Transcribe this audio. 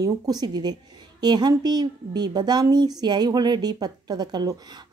ಕುಸಿದಿದೆ? A Hampi, B Badami, C Aihole, D Pattadakal.